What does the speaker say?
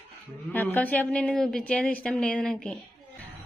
ఎక్కువసేపు నిన్ను చూపించేది ఇష్టం లేదు నాకు.